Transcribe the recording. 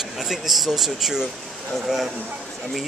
I think this is also true of I mean,